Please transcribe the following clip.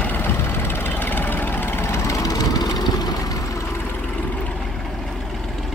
(no speech)